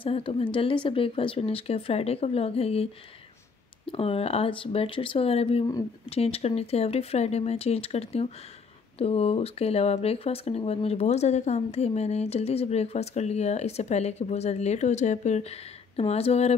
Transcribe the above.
तो मैंने जल्दी से ब्रेकफास्ट फिनिश किया। फ्राइडे का व्लॉग है ये और आज बेडशीट्स वगैरह भी चेंज करनी थी। एवरी फ्राइडे मैं चेंज करती हूँ। तो उसके अलावा ब्रेकफास्ट करने के बाद मुझे बहुत ज़्यादा काम थे, मैंने जल्दी से ब्रेकफास्ट कर लिया इससे पहले कि बहुत ज़्यादा लेट हो जाए। फिर नमाज़ वगैरह।